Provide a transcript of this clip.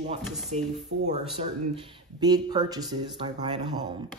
Want to save for certain big purchases like buying a home.